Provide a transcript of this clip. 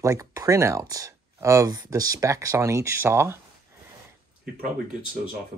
like printouts of the specs on each saw. He probably gets those off of